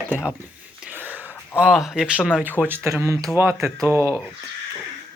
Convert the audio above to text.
А якщо навіть хочете ремонтувати, то.